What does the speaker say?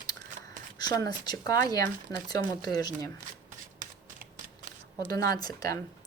Що нас чекає на цьому тижні? 11.